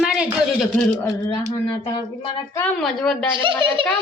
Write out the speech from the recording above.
મારે જો જો જો ભેરું રાહના તો મારા કામ જ વધારે, મારા કામ.